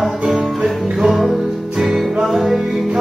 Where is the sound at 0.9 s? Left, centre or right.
Centre.